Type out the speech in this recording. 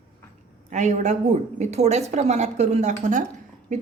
हा एवढा गूळ मी थोड्याच प्रमाणात करून दाखवणार. मी.